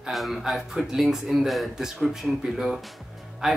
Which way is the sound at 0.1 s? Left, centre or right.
Centre.